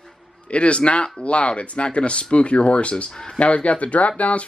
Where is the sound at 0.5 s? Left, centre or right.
Left.